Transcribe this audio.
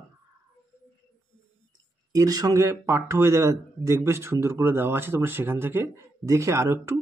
এর সঙ্গে পাঠ্য বই দেখবে সুন্দর করে দেওয়া আছে, তোমরা সেখান থেকে দেখে আরও একটু।